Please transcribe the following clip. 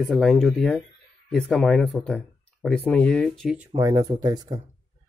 Line जो दिया है इसका माइनस होता है और इसमें ये चीज़ माइनस होता है इसका।